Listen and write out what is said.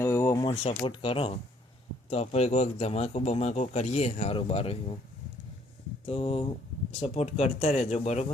એવો અમને સપોર્ટ કરો તો આપણે કોઈક ધમાકો બમાકો કરીએ સારો બારો એવો, તો સપોર્ટ કરતા રહેજો, બરાબર.